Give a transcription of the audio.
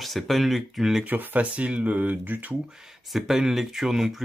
C'est pas une lecture facile du tout. C'est pas une lecture non plus.